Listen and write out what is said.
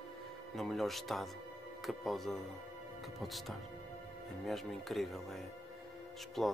No melhor estado que pode estar. É mesmo incrível, explode.